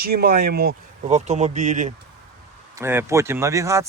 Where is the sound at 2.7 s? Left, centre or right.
Centre.